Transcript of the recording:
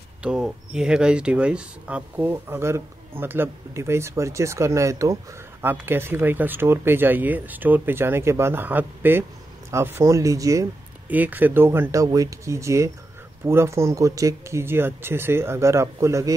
तो ये है गाइस डिवाइस। आपको अगर मतलब डिवाइस परचेस करना है तो आप कैसीफाई का स्टोर पे जाइए। स्टोर पे जाने के बाद हाथ पे आप फ़ोन लीजिए, 1 से 2 घंटा वेट कीजिए, पूरा फ़ोन को चेक कीजिए अच्छे से। अगर आपको लगे।